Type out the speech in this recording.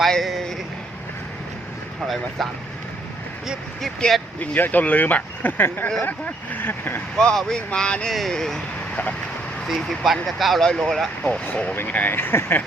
ไปเท่าไหร่มา3 27 วิ่งเยอะจนลืมอ่ะ ลืมก็วิ่งมานี่40 วันก็900 โลแล้ว โอ้โห เป็นไง